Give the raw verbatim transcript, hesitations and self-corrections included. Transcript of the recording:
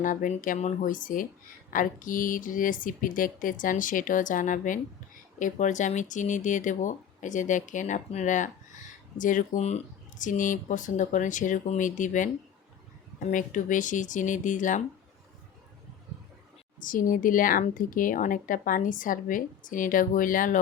জানাবেন কেমন হয়েছে, আর কি রেসিপি দেখতে চান সেটাও জানাবেন। এরপর যে আমি চিনি দিয়ে দেব। এই যে দেখেন, আপনারা যেরকম চিনি পছন্দ করেন সেরকমই দিবেন। আমি একটু বেশি চিনি দিলাম। চিনি দিলে আম থেকে অনেকটা পানি ছাড়বে, চিনিটা গইলা।